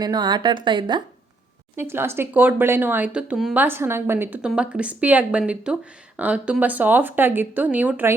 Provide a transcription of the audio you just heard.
ಏನೋ ಆಟ ಆಡ್ತಾ ಇದ್ದ. ನೆಕ್ಸ್ಟ್ ಲಾಸ್ಟಿಗೆ ಕೋಡ್ಬಳೆನೂ ಆಯಿತು. ತುಂಬ ಚೆನ್ನಾಗಿ ಬಂದಿತ್ತು, ತುಂಬ ಕ್ರಿಸ್ಪಿಯಾಗಿ ಬಂದಿತ್ತು, ತುಂಬ ಸಾಫ್ಟಾಗಿತ್ತು. ನೀವು ಟ್ರೈ.